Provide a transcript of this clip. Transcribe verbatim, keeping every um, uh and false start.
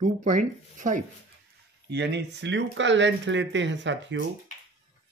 Two point five, यानी sleeve का length लेते हैं साथियों।